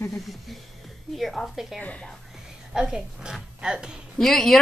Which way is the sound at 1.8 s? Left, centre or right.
Centre.